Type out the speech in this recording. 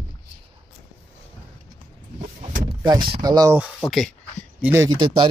Guys, kalau okey, bila kita tarik.